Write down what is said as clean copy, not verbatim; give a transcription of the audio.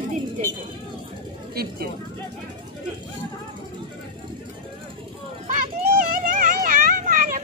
কিপটে।